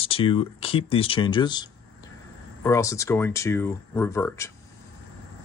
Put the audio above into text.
To keep these changes, or else it's going to revert.